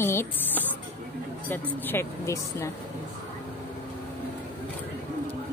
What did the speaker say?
Minutes. Let's check this na.